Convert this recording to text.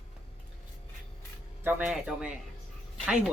เจ้าแม่เจ้าแม่ ให้หัว